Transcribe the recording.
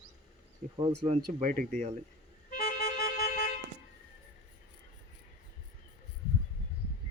ఈ హోల్స్లోంచి బయటకు తీయాలి.